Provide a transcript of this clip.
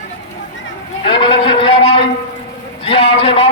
কে বলেছে জিয়া নাই? জিয়া আছে।